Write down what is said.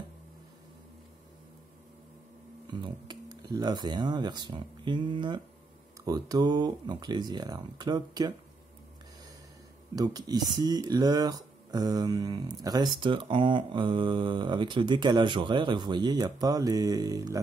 Donc la V1 version 1, auto, donc lazy alarm clock. Donc ici, l'heure reste avec le décalage horaire et vous voyez, il n'y a pas la